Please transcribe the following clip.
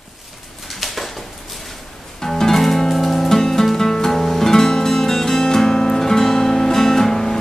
(no speech)